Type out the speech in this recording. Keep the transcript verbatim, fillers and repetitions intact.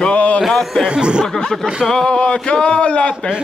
Chocolate, chocolate.